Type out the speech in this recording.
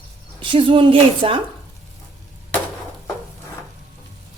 शिजवून घ्यायचा.